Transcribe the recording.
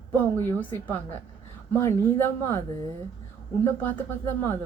இப்போ அவங்க யோசிப்பாங்க, அம்மா நீதாம்மா அது, உன்னை பார்த்து பார்த்து தாம்மா அது.